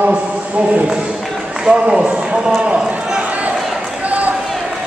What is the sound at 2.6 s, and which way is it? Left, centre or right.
Run, right.